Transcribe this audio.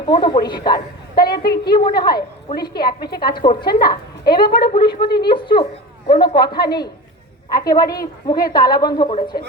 রিপোর্টও পরিষ্কার। তাহলে এর থেকে কি মনে হয়, পুলিশ কি এক পেশে কাজ করছেন না? এ ব্যাপারে পুলিশ মন্ত্রী নিশ্চুপ, কোনো কথা নেই, একেবারেই মুখে তালা বন্ধ করেছেন।